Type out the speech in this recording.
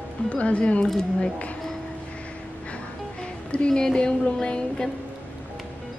Untuk hasil yang lebih baik. Tadi ini ada yang belum lengket.